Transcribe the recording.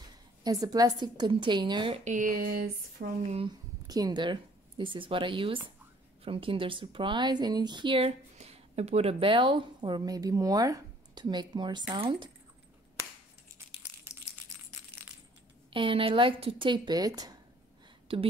As the plastic container is from Kinder. This is what I use from Kinder Surprise, and in here I put a bell or maybe more to make more sound. And I like to tape it to be